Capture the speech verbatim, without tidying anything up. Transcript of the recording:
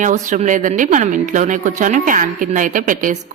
అవసరం లేదండి. మనం ఇంట్లోనే కూర్చొని ఫ్యాన్ కింద అయితే పెట్టేసుకో.